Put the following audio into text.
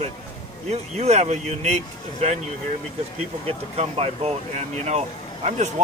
But you have a unique venue here because people get to come by boat, and you know, I'm just